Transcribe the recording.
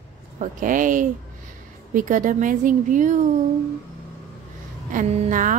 Okay, we got amazing view. And now.